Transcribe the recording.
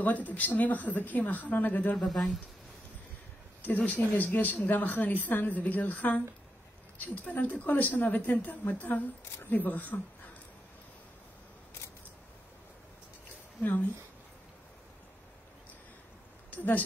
לראות את הגשמים החזקים מהחלון הגדול בבית. תדעו שאם יש גשם גם אחרי ניסן, זה בגללך שהתפללת כל השנה ותן טל ומטר לברכה. נעמי, תודה.